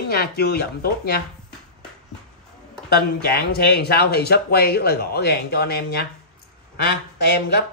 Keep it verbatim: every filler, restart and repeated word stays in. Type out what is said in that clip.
Nha, chưa dậm tốt nha. Tình trạng xe làm sao thì shop quay rất là rõ ràng cho anh em nha. Ha, tem gấp.